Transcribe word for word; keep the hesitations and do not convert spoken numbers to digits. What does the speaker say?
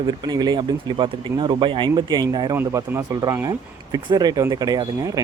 விற்பனை விலை அப்படின்னு சொல்லி பார்த்துக்கிட்டிங்கன்னா ரூபாய் ஐம்பத்தி ஐந்தாயிரம் வந்து பார்த்தோம்னா சொல்கிறாங்க. ஃபிக்ஸட் ரேட் வந்து கிடையாதுங்க.